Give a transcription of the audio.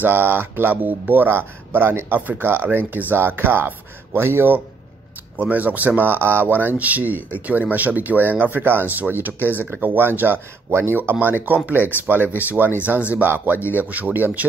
Za klabu bora barani Afrika, renki za CAF. Kwa hiyo wameweza kusema wananchi ikiwa ni mashabiki wa Young Africans wajitokeze katika uwanja wa New Amaan Complex pale visiwani Zanzibar kwa ajili ya kushuhudia mchezo.